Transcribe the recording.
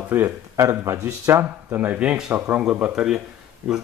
Baterie R20, te największe okrągłe baterie już.